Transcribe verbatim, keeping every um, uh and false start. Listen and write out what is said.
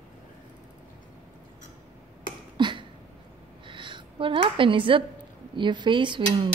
What happened? Is that your face when